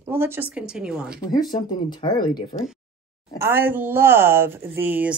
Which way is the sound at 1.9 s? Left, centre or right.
Centre.